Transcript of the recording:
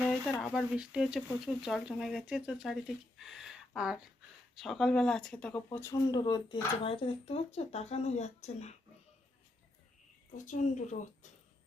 Weather, আবার বৃষ্টি হচ্ছে, প্রচুর জল জমে গেছে তো চারিদিকে। আর সকালবেলা আজকে দেখো প্রচণ্ড রোদ দিয়েছে, বাইরে দেখতে পাচ্ছ, তাকানো যাচ্ছে না, প্রচণ্ড রোদ।